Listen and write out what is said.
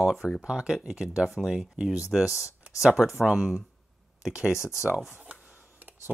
Wallet for your pocket, you can definitely use this separate from the case itself. So